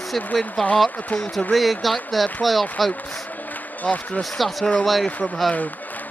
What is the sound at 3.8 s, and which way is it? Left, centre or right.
Speech, left.